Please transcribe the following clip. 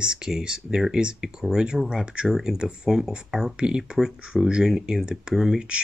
This case, there is a choroidal rupture in the form of RPE protrusion in the pyramid.